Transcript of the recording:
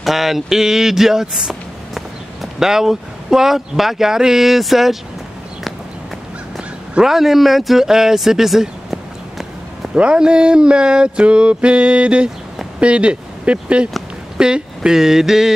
And idiots. That was what Bakari said. Running man to SCPC. Running man to PD, PD, P, P, P, P, D.